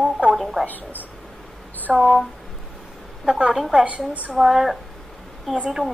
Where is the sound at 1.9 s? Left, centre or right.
Centre.